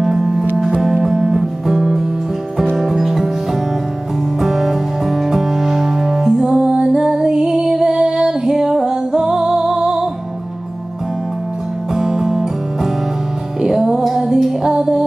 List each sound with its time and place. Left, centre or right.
0.0 s music: centre
4.4 s music: centre
6.6 s music: right
11.9 s music: centre
13.6 s music: centre